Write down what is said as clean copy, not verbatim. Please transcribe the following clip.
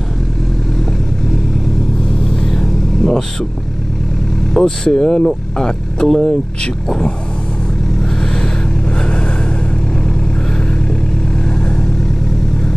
Nosso Oceano Atlântico.